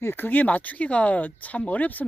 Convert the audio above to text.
그게 맞추기가 참 어렵습니다.